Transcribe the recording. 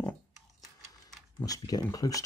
Must be getting close.